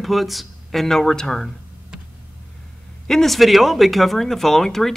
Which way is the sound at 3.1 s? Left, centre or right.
Centre.